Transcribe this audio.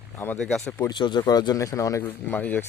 আমাদের গাছে পরিচর্যা করার জন্য এখানে অনেক মানুষ।